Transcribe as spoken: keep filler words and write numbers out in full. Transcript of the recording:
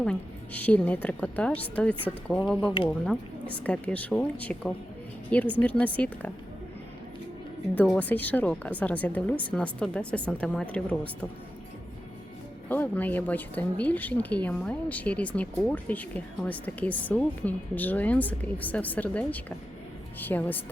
Щільний трикотаж, сто відсотків бавовна з капюшончиком і розмірна сітка. Досить широка. Зараз я дивлюся на сто десять сантиметрів росту. Але вони, я бачу, там більшенькі, є менші, різні курточки, ось такі сукні, джинсики і все в сердечка. Ще ось.